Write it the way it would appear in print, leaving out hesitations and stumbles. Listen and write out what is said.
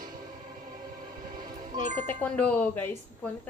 Ya ikut taekwondo guys. Bonita.